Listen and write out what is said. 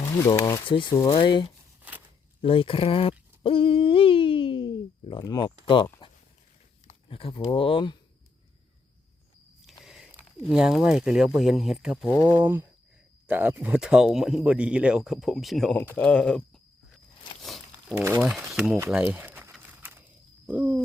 ดอกสวยๆ เลยครับเอ้ย หลอนหมอกกอก นะครับผม ยางไว้ก็เหลียวบ่เห็นเห็ดครับผม ตาบ่เฒ่ามันบ่ดีแล้วครับผมพี่น้องครับ โอ้ย ขี้มูกไหล